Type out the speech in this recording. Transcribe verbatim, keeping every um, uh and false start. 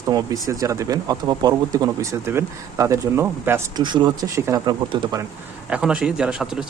তম বিসিএস যারা দেবেন অথবা পরবর্তী কোনো বিসিএস দেবেন, তাদের জন্য ব্যাচ টু শুরু হচ্ছে, সেখানে আপনারা ভর্তি হতে পারেন। এখন আসি যারা সাতচল্লিশ।